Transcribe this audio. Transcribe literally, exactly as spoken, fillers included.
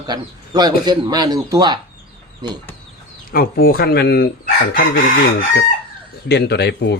กันร้อยเปอร์เซ็นต์มาหนึ่งตัว นี่ เอาปูขั้นมันอันขั้นวิ่งวิ่งจะ เด่นตัวใดปู